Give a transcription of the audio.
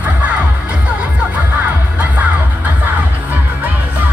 Let's go, let's go, 乾杯、万歳、万歳。